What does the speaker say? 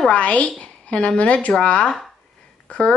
Right, and I'm going to draw curve.